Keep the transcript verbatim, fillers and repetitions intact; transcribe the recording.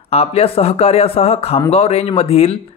आपल्या सहकार्यासह खामगाव रेंजमधील.